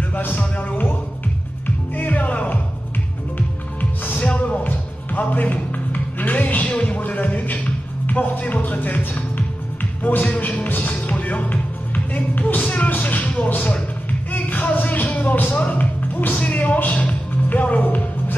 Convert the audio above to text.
Le bassin vers le haut et vers l'avant. Serre le ventre. Rappelez-vous, léger au niveau de la nuque. Portez votre tête. Posez le genou si c'est trop dur. Et poussez-le ce genou dans le sol. Écrasez le genou dans le sol. Poussez les hanches vers le haut. Vous